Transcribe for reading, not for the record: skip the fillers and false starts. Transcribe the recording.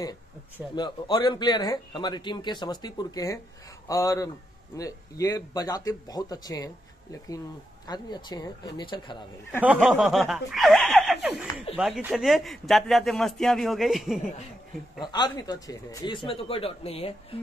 अच्छा। Organ player हैं हमारी टीम के, समस्तीपुर के हैं, और ये बजाते बहुत अच्छे हैं, लेकिन आदमी अच्छे हैं, नेचर खराब है। बाकी चलिए, जाते जाते मस्तियां भी हो गई। आदमी तो अच्छे हैं, इसमें तो कोई डाउट नहीं है।